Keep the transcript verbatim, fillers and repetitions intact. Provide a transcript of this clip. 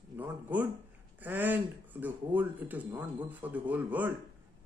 not good, and the whole, it is not good for the whole world.